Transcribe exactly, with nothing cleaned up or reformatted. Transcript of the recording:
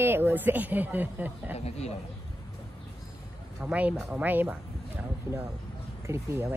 โอเซ จักนาทีแล้วล่ะ เอาไม่บ่เอาไม่บ่เอาพี่น้อง คลิปนี้เอาไว้